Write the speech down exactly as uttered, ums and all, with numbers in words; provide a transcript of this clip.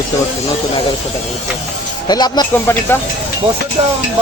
বুঝতে পারছি, নতুন এগারোশো টাকা বুঝতে পারছি। তাহলে আপনার কোম্পানিটা? বছরটা।